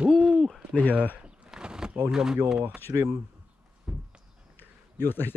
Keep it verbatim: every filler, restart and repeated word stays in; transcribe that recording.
អូនេះបងខ្ញុំយក shrimp យកស្អី។